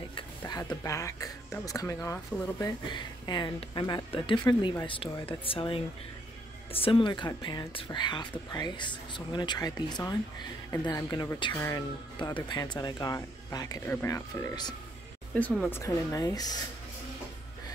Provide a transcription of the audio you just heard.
That had the back that was coming off a little bit, and I'm at a different Levi's store that's selling similar cut pants for half the price. So I'm gonna try these on, and then I'm gonna return the other pants that I got back at Urban Outfitters. This one looks kind of nice.